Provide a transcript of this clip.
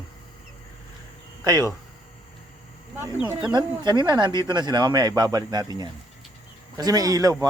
Kayo. Ayun, kanina nandito na sila. Mamaya ibabalik natin yan. Kasi may ilaw.